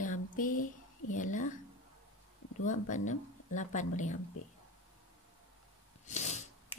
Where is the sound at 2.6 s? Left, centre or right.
Left.